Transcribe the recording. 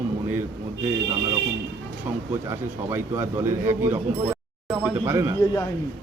মনের মধ্যে নানা রকম সংকোচ আসে, সবাই তো আর দলের একই রকম পথ পেতে পারে না।